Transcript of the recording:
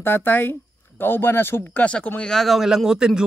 Tatay, kauban na subkas ako mga igagaw ng langutin.